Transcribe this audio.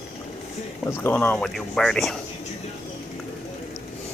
What's going on with you, birdie?